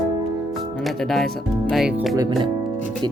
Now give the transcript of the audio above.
มันน่าจะได้ครบเลยปะเนี่ยติด